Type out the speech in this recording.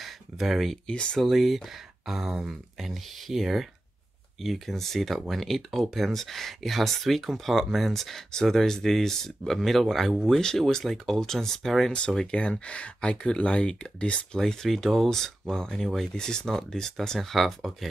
very easily. And here you can see that when it opens, it has three compartments. So there's this middle one. I wish it was like all transparent, so again I could like display three dolls. Well, anyway, this doesn't have, okay.